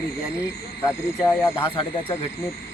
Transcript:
यांनी रात्रीच्या या 10-10:30च्या घटनेत.